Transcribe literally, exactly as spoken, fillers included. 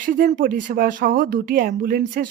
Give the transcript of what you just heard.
Oxygen পরিষেবা সহ দুটি অ্যাম্বুলেন্সের।